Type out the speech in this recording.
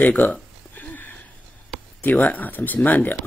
这个 dy 啊，咱们先慢点。